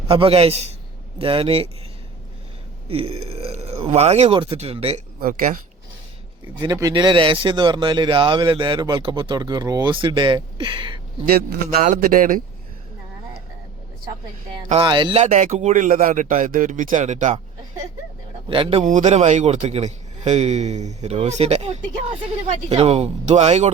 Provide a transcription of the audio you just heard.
അപ്പൊ ഗൈസ്, ഞാൻ വാങ്ങി കൊടുത്തിട്ടുണ്ട്. ഓക്കെ, ഇതിന് പിന്നിലെ രഹസ്യം എന്ന് പറഞ്ഞാല് രാവിലെ നേരം വെളുക്കുമ്പോ തുടങ്ങും റോസ് ഡേ. ഇനി നാളെ ഡേ ആണ്. ആ, എല്ലാ ഡേക്കും കൂടി ഉള്ളതാണ് കേട്ടോ. ഇത് ഒരുമിച്ചാണ് കേട്ടാ. രണ്ട് മൂന്നര വാങ്ങി കൊടുത്തിക്കണ്. റോസ് ഡേ ഇത് വാങ്ങി.